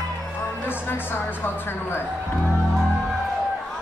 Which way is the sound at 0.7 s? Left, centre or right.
Left.